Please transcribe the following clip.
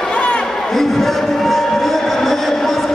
Enfrenta o Pedrinho também.